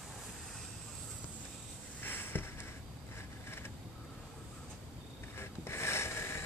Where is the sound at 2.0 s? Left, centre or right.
Left.